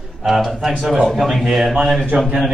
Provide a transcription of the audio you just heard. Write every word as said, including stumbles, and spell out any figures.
Um, thanks so much for coming here. My name is John Kennedy.